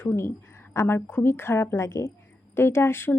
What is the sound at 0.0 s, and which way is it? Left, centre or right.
A woman's voice, left.